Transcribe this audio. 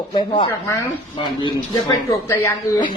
ไหมพ่อ รู้จักไหม บ้านบิน อย่าไปจกแต่อย่างอื่น